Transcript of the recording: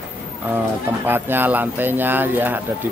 Tempatnya, lantainya ya ada di